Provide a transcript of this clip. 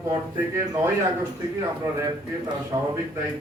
পর থেকে 9 আগস্ট থেকে আমরা র্যাবকে তার স্বাভাবিক দায়িত্ব।